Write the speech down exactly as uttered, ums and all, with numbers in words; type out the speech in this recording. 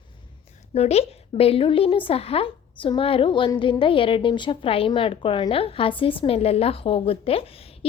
ನೋಡಿ, ಬೆಳ್ಳುಳ್ಳಿನೂ ಸಹ ಸುಮಾರು ಒಂದರಿಂದ ಎರಡು ನಿಮಿಷ ಫ್ರೈ ಮಾಡ್ಕೊಳ್ಳೋಣ, ಹಸಿ ಸ್ಮೆಲ್ಲೆಲ್ಲ ಹೋಗುತ್ತೆ.